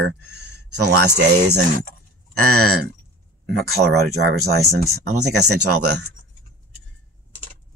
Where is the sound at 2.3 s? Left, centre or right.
Right.